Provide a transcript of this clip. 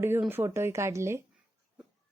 घेऊन फोटोही काढले.